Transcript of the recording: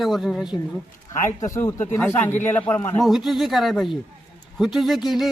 हाय तसं होतं, तिने सांगितलेल्या प्रमाणे. मग हुती जी करायला पाहिजे, हुती जे केली.